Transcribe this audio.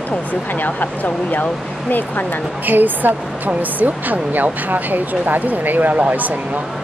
同小朋友合作會有咩困難？其實同小朋友拍戲最大挑戰，你要有耐性咯。